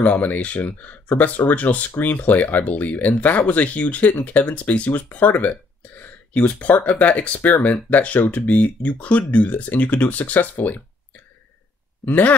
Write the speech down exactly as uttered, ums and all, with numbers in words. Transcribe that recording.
Nomination for Best Original Screenplay, I believe. And that was a huge hit, and Kevin Spacey was part of it. He was part of that experiment that showed to be, you could do this, and you could do it successfully. Now,